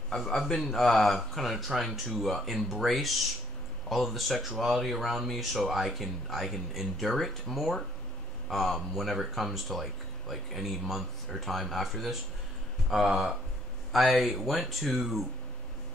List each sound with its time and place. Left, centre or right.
0.1 s a man's voice: centre